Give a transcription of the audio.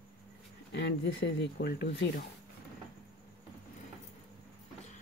and this is equal to 0.